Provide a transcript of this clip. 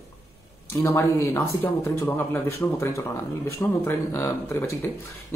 இந்த மாதிரி நாசிகா முத்திரைன்னு சொல்லுவாங்க, அப்படின்னா விஷ்ணு முத்திரைன்னு சொல்றாங்க. அதனால விஷ்ணு முத்திரை வச்சுக்கிட்டு.